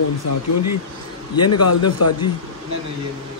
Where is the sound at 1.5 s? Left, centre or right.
Left.